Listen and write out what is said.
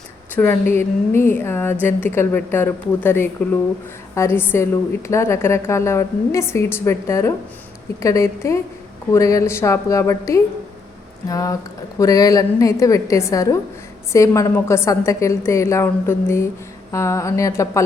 చూడండి ఎన్ని జంతికలు పెట్టారు, పూతరేకులు, అరిసెలు, ఇట్లా రకరకాల అన్ని స్వీట్స్ పెట్టారు. ఇక్కడైతే కూరగాయల షాప్ కాబట్టి కూరగాయలన్నీ అయితే పెట్టేశారు. సేమ్ మనం ఒక సంతకి వెళ్తే ఎలా ఉంటుంది అని అట్లా.